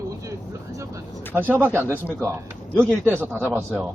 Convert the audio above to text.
한 시간밖에 안 됐어요. 한 시간밖에 안 됐습니까? 여기 일대에서 다 잡았어요.